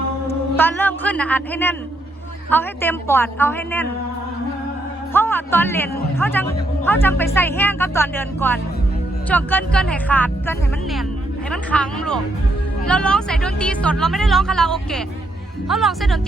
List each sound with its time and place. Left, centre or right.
0.5 s a woman's voice: centre
5.1 s speech: centre
11.5 s speech: centre